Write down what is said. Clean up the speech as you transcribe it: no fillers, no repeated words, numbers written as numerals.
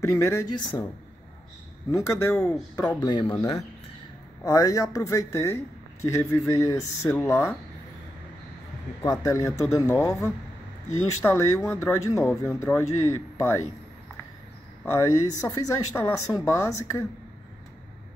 Primeira edição. Nunca deu problema, né? Aí aproveitei que revivei esse celular com a telinha toda nova e instalei o Android 9, Android Pie. Aí só fiz a instalação básica.